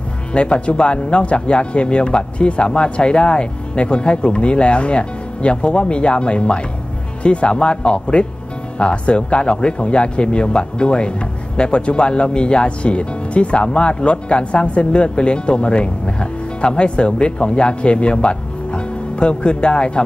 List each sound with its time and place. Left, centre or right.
0.3 s speech: left